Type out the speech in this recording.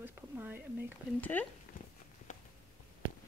Let's put my makeup into.